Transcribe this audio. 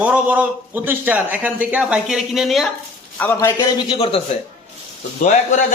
বড় বড় প্রতিষ্ঠান এখান থেকে পাইকারি কিনে নিয়ে আবার পাইকারি বিক্রি করতেছে। তো দয়া করে।